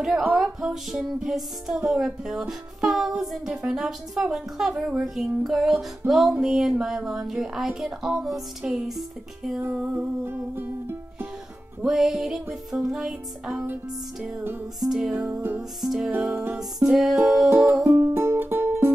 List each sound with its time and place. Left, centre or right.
0.2 s speech: centre
0.6 s speech: centre
9.6 s music: right
11.8 s speech: centre
14.8 s speech: centre
16.2 s music: centre
16.5 s speech: centre
17.9 s music: right